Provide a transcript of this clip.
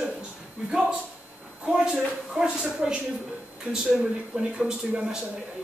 We've got quite a separation of concern when it comes to MSLA.